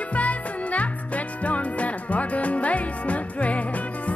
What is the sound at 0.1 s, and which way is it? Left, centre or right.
Music, left.